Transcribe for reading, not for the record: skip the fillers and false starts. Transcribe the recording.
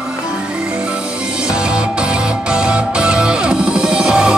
(no speech)